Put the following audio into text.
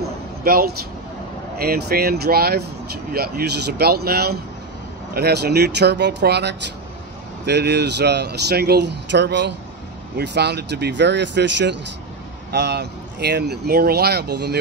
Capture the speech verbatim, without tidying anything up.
Belt and fan drive. It uses a belt now. It has a new turbo product that is uh, a single turbo. We found it to be very efficient uh, and more reliable than the